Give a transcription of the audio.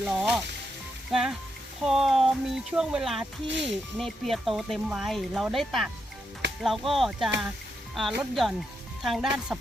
ล้อ นะพอมีช่วงเวลาที่เนเปียโตเต็มวัยเราได้ตัด เราก็จะ ลดหย่อนทางด้านสับ